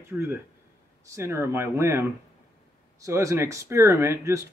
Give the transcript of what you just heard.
Through the center of my limb. So as an experiment, just